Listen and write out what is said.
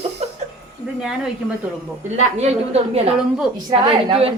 ഇത് ഞാൻ ഒഴിക്കുമ്പോ തുളുമ്പും. ഇല്ല, നീ ഒഴിക്കുമ്പോ തുളുമ്പിയല്ല. തുളുമ്പും. അതെനിക്ക്.